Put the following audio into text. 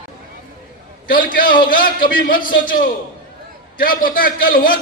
कल क्या होगा कभी मत सोचो, क्या पता कल वक्त।